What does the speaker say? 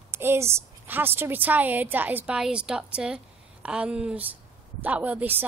Has to retire, that is by his doctor, and that will be